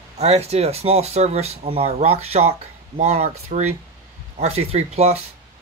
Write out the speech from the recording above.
I just did a small service on my RockShox Monarch 3 RC3 Plus.